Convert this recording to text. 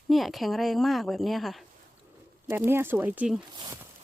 เนี่ยแข็งแรงมากแบบเนี้ยค่ะ แบบเนี้ยสวยจริง